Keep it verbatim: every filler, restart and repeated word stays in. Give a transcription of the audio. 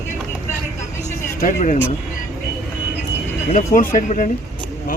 Straight పెట్టండి madam. Madam, phone straight పెట్టండి.